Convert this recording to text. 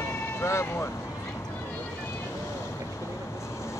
Drive one.